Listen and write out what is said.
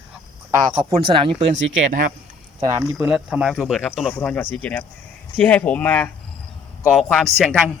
ขอบคุณสนามยิงปืนศรีเกตนะครับ สนามยิงปืนและทำลายวัตถุระเบิดครับตำรวจภูธรจังหวัดศรีเกตนะครับที่ให้ผมมา ก่อความเสียงดัง